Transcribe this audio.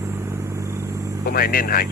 ผมให้เน้นหา